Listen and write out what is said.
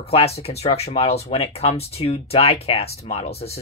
Classic construction models when it comes to die-cast models. This